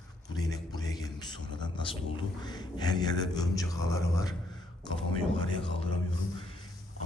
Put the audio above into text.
Bu değnek buraya gelmiş sonradan, nasıl oldu? Her yerde örümcek ağları var. Kafamı yukarıya kaldıramıyorum.